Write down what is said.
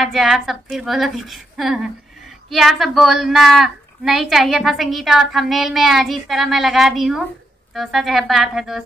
आज आप सब फिर बोलोगे कि आप सब बोलना नहीं चाहिए था संगीता, और थंबनेल में आज इस तरह मैं लगा दी हूँ, तो सच है बात है दोस्तों।